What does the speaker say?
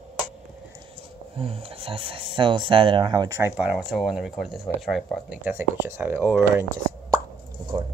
So sad that I don't have a tripod. I also want to record this with a tripod. Like that's I could just have it over and just record.